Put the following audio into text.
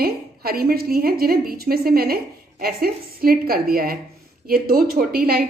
हरी मिर्च ली है जिन्हें बीच में से मैंने ऐसे स्लिट कर दिया है। ये 2 छोटी इलायची।